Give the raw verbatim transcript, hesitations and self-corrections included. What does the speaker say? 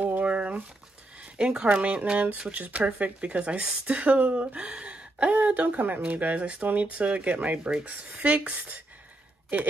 Or in car maintenance, which is perfect because I still, uh, don't come at me, you guys. I still need to get my brakes fixed. It